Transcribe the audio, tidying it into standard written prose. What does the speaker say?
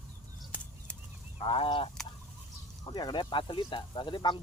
ปลา เขาเรียกอะไรปลาสลิดอะปลาสลิดบาง